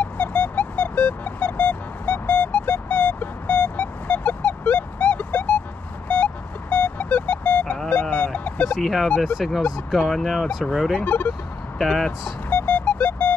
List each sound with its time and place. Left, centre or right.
0.0 s music: left
6.0 s a sound: left
8.8 s speech: centre
9.2 s speech: centre
12.4 s music: left